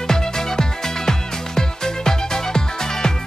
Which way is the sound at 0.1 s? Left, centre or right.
Centre.